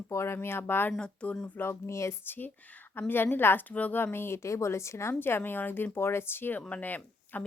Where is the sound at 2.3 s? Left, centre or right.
Left.